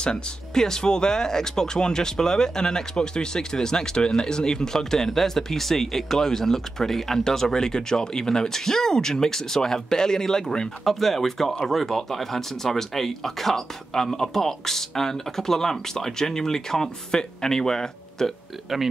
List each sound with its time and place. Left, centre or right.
0.0 s speech: left
10.8 s speech: centre